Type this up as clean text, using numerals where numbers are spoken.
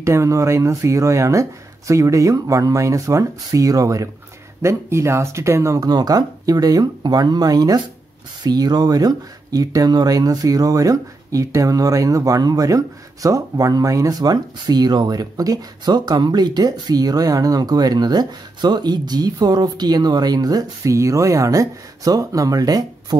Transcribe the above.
Term എന്ന് പറയുന്നത് സീറോയാണ്. So ഇവിടെയും 1 മൈനസ് 1 0 വരും. Then ഈ ലാസ്റ്റ് ടേം നമുക്ക് നോക്കാം. ഇവിടെയും 1 മൈനസ് 0 വരും, ഈ ടേം എന്ന് പറയുന്നത് 0 വരും, ഈ ടേം എന്ന് പറയുന്നത് 1 വരും. സോ 1 മൈനസ് 1 0 വരും. Okay, so complete സീറോയാണ് നമുക്ക് വരുന്നത്. സോ ഈ G4 of T എന്ന് പറയുന്നത് സീറോയാണ്. സോ നമ്മളുടെ